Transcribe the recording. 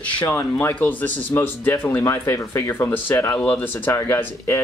Shawn Michaels. This is most definitely my favorite figure from the set. I love this attire, guys.